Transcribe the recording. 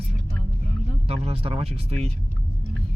Звертали, правда? Там у нас трамвайчик стоїть.